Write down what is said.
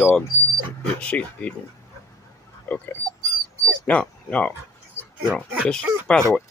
Dog, you see, he, okay. No, no. You know, this, by the way.